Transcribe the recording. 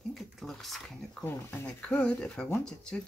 I think it looks kind of cool, and I could, if I wanted to,